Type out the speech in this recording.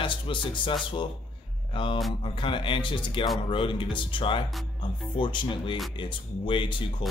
Test was successful. I'm kind of anxious to get on the road and give this a try. Unfortunately, it's way too cold.